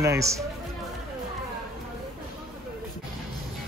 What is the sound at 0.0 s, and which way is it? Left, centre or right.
Speech, centre.